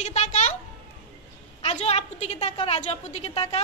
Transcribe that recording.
দিকে তাকাও, আজও আপুর দিকে তাকাও, রাজু আপুর দিকে তাকাও।